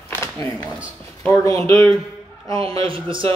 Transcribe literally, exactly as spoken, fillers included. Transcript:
Anyways, what we're gonna do, I don't measure this out.